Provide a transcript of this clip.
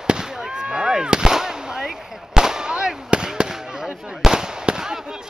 Nice. I'm Mike. I'm Mike. Yeah, those are good.